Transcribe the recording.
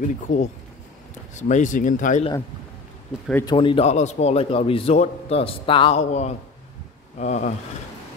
Really cool. It's amazing in Thailand. You pay $20 for like a resort style.